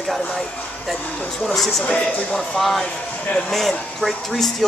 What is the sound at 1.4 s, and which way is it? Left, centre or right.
Speech, centre.